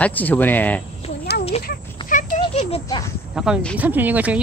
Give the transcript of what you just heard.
봤지 저번에. 뭐냐, 우리 사진 찍자. 잠깐 이 삼촌 이거 지금.